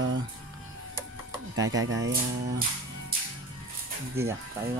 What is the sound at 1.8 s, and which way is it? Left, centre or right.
Speech, right.